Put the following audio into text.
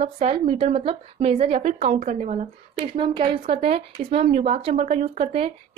Cell, metre मतलब major या फिर काउंट करने वाला। तो इसमें हम क्या यूज़ करते हैं, इसमें हम न्यूबार्क चैम्बर का यूज़ करते हैं।